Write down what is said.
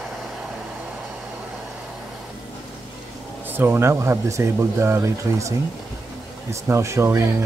So now I have disabled the Raytracing. It's now showing